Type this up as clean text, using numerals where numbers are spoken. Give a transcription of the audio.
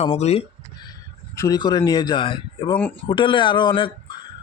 সামগ্রী চুরি করে নিয়ে যায় এবং হোটেলে আরও অনেক।